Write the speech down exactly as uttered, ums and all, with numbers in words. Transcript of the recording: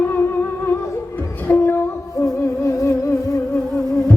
ชนก